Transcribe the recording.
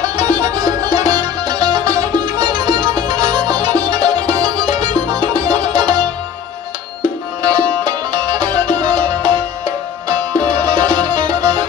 (no speech)